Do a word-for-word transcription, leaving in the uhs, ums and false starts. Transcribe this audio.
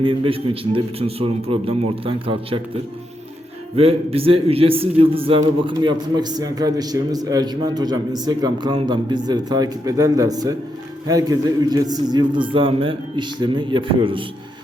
yirmi beş gün içinde bütün sorun problem ortadan kalkacaktır. Ve bize ücretsiz yıldızname bakımı yaptırmak isteyen kardeşlerimiz Ercüment Hocam Instagram kanalından bizleri takip ederlerse herkese ücretsiz yıldızname işlemi yapıyoruz.